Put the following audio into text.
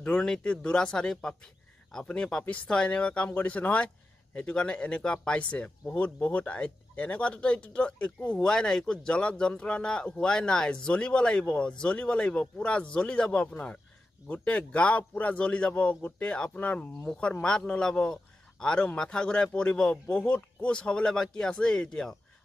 দুৰ্নীতি, দুৰাচাৰী, পাপী, আপুনি পাপিষ্ঠ, এনেকুৱা কাম কৰিছে নহয়, সেইটো কাৰণে এনেকুৱা পাইছে। বহুত বহুত এনেকুৱাটোতো এইটোতো একো হোৱাই নাই, একো জ্বলা যন্ত্ৰণা হোৱাই নাই। জ্বলিব লাগিব, জ্বলিব লাগিব, পূৰা জ্বলি যাব আপোনাৰ গোটেই গা পূৰা জ্বলি যাব, গোটেই আপোনাৰ মুখৰ মাত নোলাব আৰু মাথা ঘূৰাই পৰিব। বহুত কোচ হ'বলৈ বাকী আছে এতিয়া।